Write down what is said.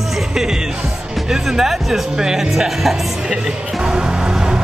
Jeez, isn't that just fantastic?